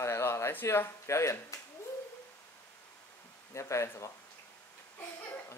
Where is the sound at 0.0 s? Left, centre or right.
Left.